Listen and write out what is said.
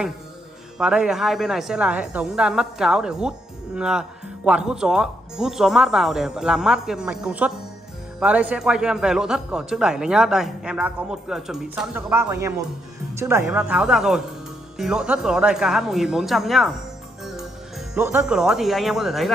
Và đây là hai bên này sẽ là hệ thống đan mắt cáo để hút quạt hút gió mát vào để làm mát cái mạch công suất. Và đây sẽ quay cho em về nội thất của chiếc đẩy này nhá. Đây em đã có một chuẩn bị sẵn cho các bác và anh em một chiếc đẩy em đã tháo ra rồi. Thì nội thất của nó đây KH1400 nhá. Nội thất của nó thì anh em có thể thấy là.